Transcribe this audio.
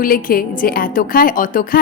লেখে যে এত খায় অত খায়।